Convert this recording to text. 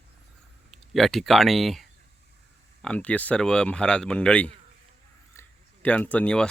या ठिकाणी आमचे सर्व महाराज मंडळी त्यांचं निवास.